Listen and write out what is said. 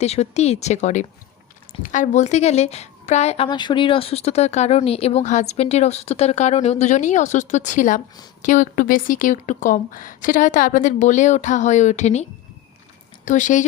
সত্যিই ইচ্ছে করে। আর বলতে গেলে প্রায় আমার শরীর অসুস্থতার কারণে এবং হাজব্যান্ডের অসুস্থতার কারণেও দুজনেই অসুস্থ ছিলাম, কেউ একটু বেশি কেউ একটু কম, সেটা হয়তো আপনাদের বলে ওঠা হয়ে ওঠেনি। তো সেই।